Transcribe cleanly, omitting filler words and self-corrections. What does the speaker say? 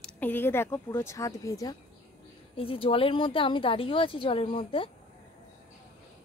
এদিকে দেখো পুরো ছাদ ভেজা, এই যে জলের মধ্যে আমি দাঁড়িয়েও আছি জলের মধ্যে।